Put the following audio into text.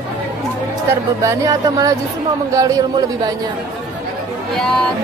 Terbebani atau malah justru mau menggali ilmu lebih banyak? Ya.